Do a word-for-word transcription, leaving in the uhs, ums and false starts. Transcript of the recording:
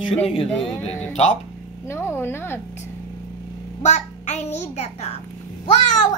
Shouldn't you do the, the top? No, not. But I need the top. Wow!